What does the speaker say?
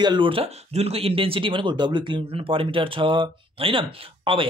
Load छ जुनको intensity भनेको W kilonewton पर मिटर छ, हैन। अब।